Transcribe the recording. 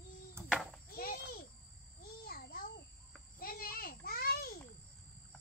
Y ở đâu? Đây nè. Đây.